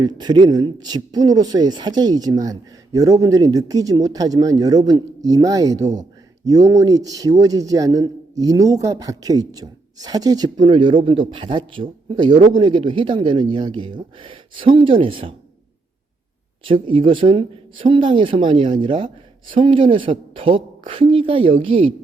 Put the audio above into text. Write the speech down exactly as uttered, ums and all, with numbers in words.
드리는 직분으로서의 사제이지만 여러분들이 느끼지 못하지만 여러분 이마에도 영원히 지워지지 않는 인호가 박혀 있죠. 사제 직분을 여러분도 받았죠. 그러니까 여러분에게도 해당되는 이야기예요. 성전에서, 즉 이것은 성당에서만이 아니라 성전에서 더 큰 이가 여기에 있다.